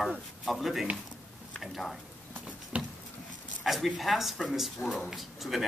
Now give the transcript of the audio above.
Of living and dying. As we pass from this world to the next.